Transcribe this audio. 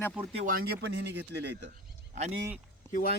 पुरते वांगे पण ह्यांनी घेतलेले आहेत आणि ही वांगे.